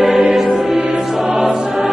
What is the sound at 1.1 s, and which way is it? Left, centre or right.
Choir, centre.